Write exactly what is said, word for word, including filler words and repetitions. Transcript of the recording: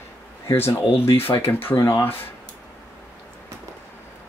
Here's an old leaf I can prune off.